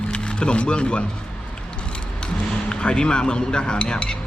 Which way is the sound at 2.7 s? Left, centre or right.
Left.